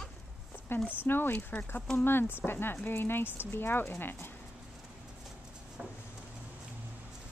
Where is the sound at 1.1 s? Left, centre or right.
Left.